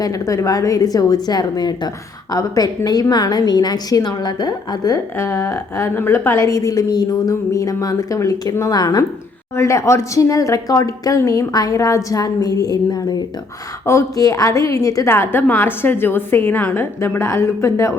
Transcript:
എന്റെ അടുത്ത് ഒരുപാട് പേര് ചോദിച്ചായിരുന്നു കേട്ടോ. അപ്പോൾ പെറ്റ് നെയിമാണ് മീനാക്ഷി എന്നുള്ളത്. അത് നമ്മൾ പല രീതിയിൽ മീനൂന്നും മീനമ്മ എന്നൊക്കെ വിളിക്കുന്നതാണ്. അവളുടെ original റെക്കോർഡിക്കൽ name Aira Jan Mary എന്നാണ് കേട്ടോ. ഓക്കെ, അത് കഴിഞ്ഞിട്ട് ദാ മാർഷൽ ജോസേനാണ് നമ്മുടെ അല്ലുപ്പന്റെ.